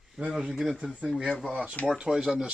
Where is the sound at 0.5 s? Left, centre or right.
Centre.